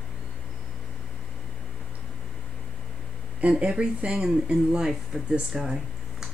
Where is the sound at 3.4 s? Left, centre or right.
Right.